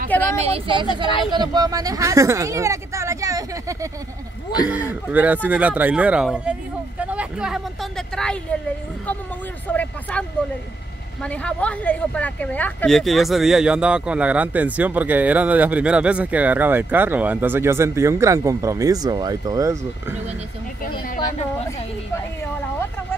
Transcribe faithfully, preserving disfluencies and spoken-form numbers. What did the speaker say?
Que me dice eso, solo que no puedo manejar. Y le hubiera quitado la llave. Bueno, hubiera sido la trailera. Le dijo, que no ves que vas un montón de trailer, le dijo, ¿y cómo me voy a ir sobrepasando? Le dijo, maneja vos, le dijo, para que veas que Y es que yo ese día yo andaba con la gran tensión porque era una de las primeras veces que agarraba el carro, ¿va? Entonces yo sentía un gran compromiso, ¿va? Y todo eso. Pero bueno, eso es una gran responsabilidad. Y, y la otra.